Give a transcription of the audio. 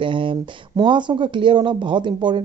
हैं। मुहासों का क्लियर होना बहुत इंपॉर्टेंट।